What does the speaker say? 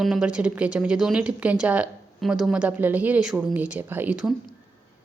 नंबरच्या ठिपक्याच्या म्हणजे दोन्ही ठिपक्यांच्या मधोमध आपल्याला ही रेष ओढून घ्यायची आहे. पहा इथून.